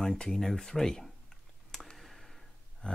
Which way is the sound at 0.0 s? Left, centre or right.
Centre.